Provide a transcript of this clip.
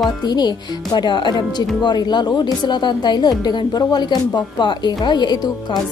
Ini pada 6 Januari lalu di selatan Thailand dengan berwalikan bapa Era iaitu.